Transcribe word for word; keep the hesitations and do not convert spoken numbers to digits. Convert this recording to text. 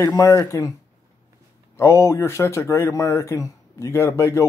American. Oh, you're such a great American. You got a big old